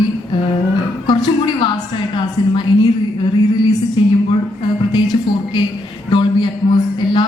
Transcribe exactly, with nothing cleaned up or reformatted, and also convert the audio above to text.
ഏഹ് കുറച്ചും കൂടി വാസ്റ്റായിട്ട് ആ സിനിമ ഇനി റീ റിലീസ് ചെയ്യുമ്പോൾ, ഏഹ് പ്രത്യേകിച്ച് ഫോർ കെ ഡോൾബി അറ്റ്മോസ് എല്ലാ.